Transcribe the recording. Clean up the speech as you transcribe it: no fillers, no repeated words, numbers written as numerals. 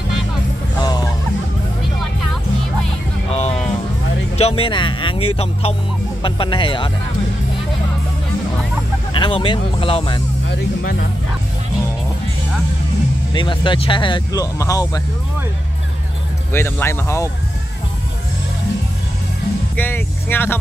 អូអូចុះមានអាងាវធំធំប៉ុណ្ណេះអីអត់អាហ្នឹងមកមាន1គីឡូប៉ុន្មាន ឲ្យ recommend អត់? អូនេះ Master Chef ឲ្យភ្លក់ម្ហូបហ៎វេតម្លៃម្ហូបគេស្ងោរធ